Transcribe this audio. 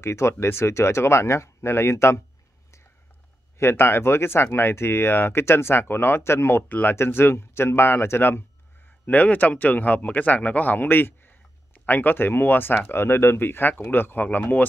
Kỹ thuật để sửa chữa cho các bạn nhé, nên là yên tâm. Hiện tại với cái sạc này thì cái chân sạc của nó, chân 1 là chân dương, chân 3 là chân âm. Nếu như trong trường hợp mà cái sạc này có hỏng đi, anh có thể mua sạc ở nơi đơn vị khác cũng được, hoặc là mua.